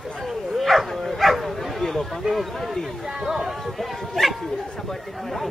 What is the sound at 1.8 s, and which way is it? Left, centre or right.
Speech, centre.